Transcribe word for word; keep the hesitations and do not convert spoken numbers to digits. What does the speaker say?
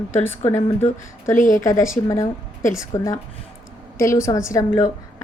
తెలుసుకునే ముందు తొలి ఏకాదశి మనం తెలుసుకుందాం. తెలుగు సంవత్సరంలో.